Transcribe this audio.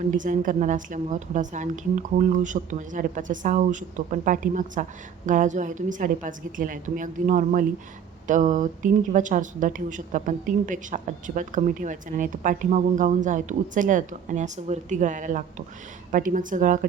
Design करणार असल्यामुळं थोडासा आणखीन खोल होऊ शकतो, म्हणजे 5.5 6 होऊ शकतो. पण पाठीमागचा गळा जो आहे तो मी 5.5 घेतलेला आहे. तुम्ही अगदी नॉर्मली 3 किंवा 4सुद्धा ठेवू शकता, पण 3पेक्षा अजिबात कमी ठेवायचा नाही, तर पाठीमागून गाऊन जो आहे तो उचलला जातो आणि असं वरती गळायला लागतो. पाठीमागचा गळा.